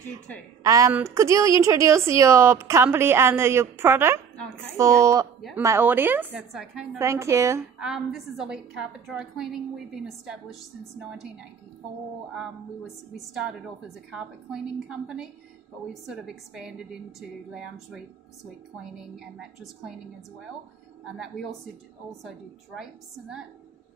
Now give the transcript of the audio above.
You too. Could you introduce your company and your product for my audience? That's okay. No problem. Thank you. This is Elite Carpet Dry Cleaning. We've been established since 1984. We started off as a carpet cleaning company, but we've sort of expanded into lounge suite cleaning and mattress cleaning as well. And that we also do drapes and that.